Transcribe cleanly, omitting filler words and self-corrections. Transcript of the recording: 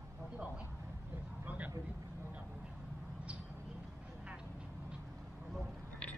ลองคิดออกไหม ลองจับดูดิลองจับดู ค่ะ ลง